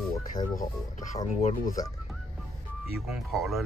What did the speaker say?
我开不好啊，这韩国路窄，一共跑了。